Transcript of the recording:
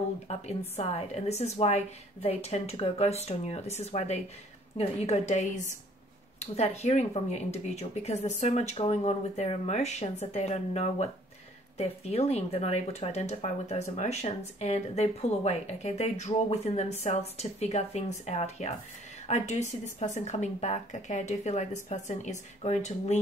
Up inside. And this is why they tend to go ghost on you. This is why they, you go days without hearing from your individual, because there's so much going on with their emotions that they don't know what they're feeling. They're not able to identify with those emotions, and they pull away, okay? They draw within themselves to figure things out here. I do see this person coming back, okay? I do feel like this person is going to lean